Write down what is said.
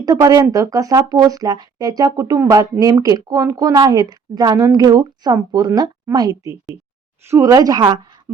इथपर्यंत कसा पोहोचला, त्याच्या कुटुंबात नेमके कोण कोण आहेत, जाणून घेऊ संपूर्ण माहिती. सूरज हा.